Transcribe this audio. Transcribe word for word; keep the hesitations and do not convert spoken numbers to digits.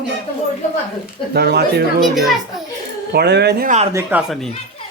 तर तिळगुळ घे. थोड्या वेळाने ना, अर्धा एक तासाने.